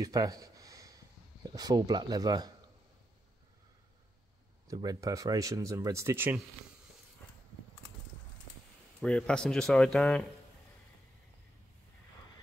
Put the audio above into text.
Pack, got the full black leather, the red perforations and red stitching. Rear passenger side down.